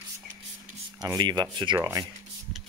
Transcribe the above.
And leave that to dry.